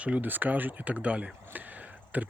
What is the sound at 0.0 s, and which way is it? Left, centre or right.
Speech, right.